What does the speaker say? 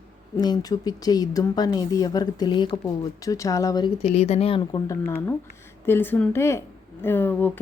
నేను చూపించే ఈ దుంప అనేది ఎవరికి తెలియకపోవచ్చు, చాలా వరకు తెలియదనే అనుకుంటున్నాను. తెలుసుంటే ఓకే.